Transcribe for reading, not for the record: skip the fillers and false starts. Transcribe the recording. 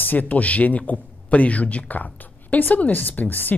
Cetogênico prejudicado. Pensando nesses princípios,